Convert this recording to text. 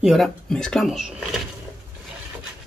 Y ahora mezclamos.